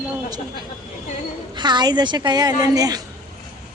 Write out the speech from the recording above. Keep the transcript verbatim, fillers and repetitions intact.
हाय जसे काही आले नाही.